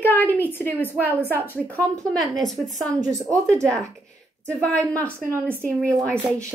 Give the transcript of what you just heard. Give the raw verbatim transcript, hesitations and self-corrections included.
Guiding me to do as well is actually complement this with Sandra's other deck, Divine Masculine Honesty and Realization.